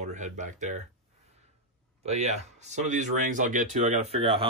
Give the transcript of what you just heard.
Motorhead back there. But yeah, some of these rings I'll get to. I got to figure out how